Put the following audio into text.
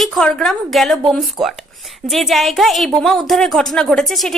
খড়গ্রাম গেল bomb squad. যে জায়গায় এই বোমা উদ্ধারের ঘটনা ঘটেছে সেটি।